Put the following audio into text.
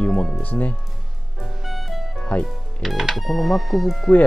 いうものですね。はい。この MacBook Air